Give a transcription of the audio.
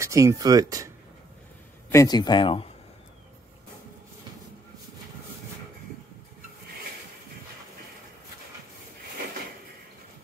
16-foot fencing panel.